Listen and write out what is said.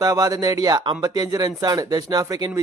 നേടിയ 55 റൺസാണ് ദക്ഷിണാഫ്രിക്കൻ.